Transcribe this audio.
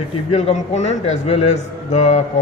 Tibial component as well as the